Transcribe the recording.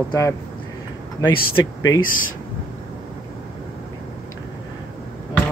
That nice stick base.